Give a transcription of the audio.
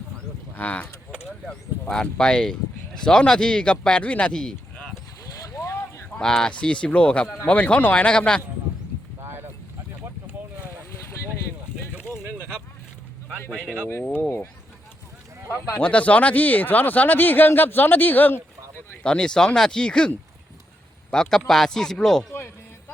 ผ่านไป 2 นาทีกับ 8 วินาที ปลา 40 โลครับบ่เป็นของหน่อยนะครับนะ ชั่วโมงหนึงแหละครับ ผ่านไป โอ้โห นะครับ หัวแต่2 นาที2 นาทีครึ่งครับ2 นาทีครึ่ง ตอนนี้2 นาทีครึ่ง ปลากับปลา40 โล